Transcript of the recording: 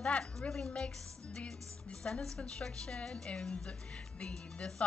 That really makes the sentence construction and the